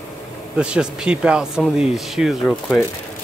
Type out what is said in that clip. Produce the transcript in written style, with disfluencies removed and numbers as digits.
Let's just peep out some of these shoes real quick.